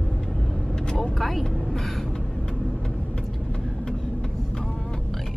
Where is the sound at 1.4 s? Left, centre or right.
Centre.